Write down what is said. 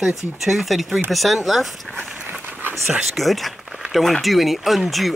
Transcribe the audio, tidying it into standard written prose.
32, 33% left. So that's good. Don't want to do any undue